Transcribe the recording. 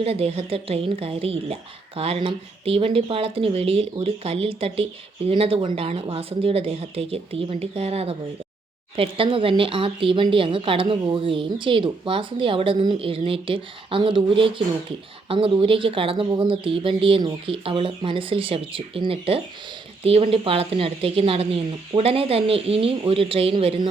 ദേഹത്ത് ട്രെയിൻ കയറിയില്ല. കാരണം തീവണ്ടിപ്പാളത്തിന് വെളിയിൽ ഒരു കല്ലിൽ തട്ടി വീണതുകൊണ്ടാണ് വാസന്തിയുടെ ദേഹത്തേക്ക് തീവണ്ടി കയറാതെ പോയത്. പെട്ടെന്ന് തന്നെ ആ തീവണ്ടി അങ്ങ് കടന്നു പോവുകയും ചെയ്തു. വാസന്തി അവിടെ നിന്നും എഴുന്നേറ്റ് അങ്ങ് ദൂരേക്ക് നോക്കി. അങ്ങ് ദൂരേക്ക് കടന്നു പോകുന്ന തീവണ്ടിയെ നോക്കി അവൾ മനസ്സിൽ ശപിച്ചു. എന്നിട്ട് തീവണ്ടിപ്പാളത്തിനടുത്തേക്ക് നടന്നു ചെന്നു. ഉടനെ തന്നെ ഇനിയും ഒരു ട്രെയിൻ വരുന്നു.